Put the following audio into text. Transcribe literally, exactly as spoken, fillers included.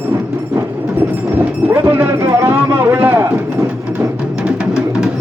பூப்பந்தலுக்கு வராம உள்ள.